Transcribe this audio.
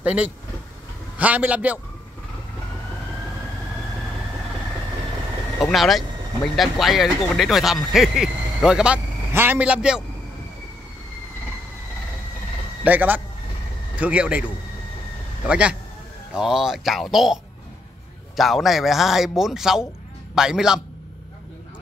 Tây Ninh, 25 triệu. Ông nào đấy? Mình đang quay rồi cô đến hỏi thăm. Rồi các bác, 25 triệu. Đây các bác, thương hiệu đầy đủ các bác nhá. Đó, chảo to. Chảo này phải 2, 4, 6, 75.